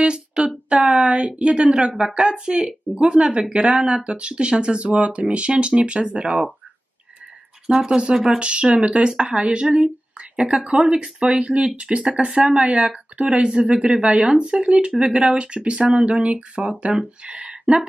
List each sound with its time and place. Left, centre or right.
0.0 s a sound: right
0.7 s speech: right
7.7 s speech: right
8.4 s speech: right
12.3 s speech: right
12.5 s speech: right